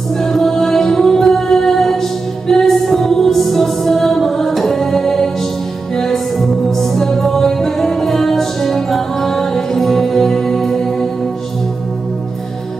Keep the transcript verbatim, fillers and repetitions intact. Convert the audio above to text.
Că mă iubești, mi-ai spus că o să mă crești, mi-ai spus că voi vedea ce mare ești.